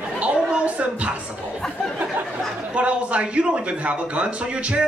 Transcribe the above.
Almost impossible. But I was like, you don't even have a gun, so your chance.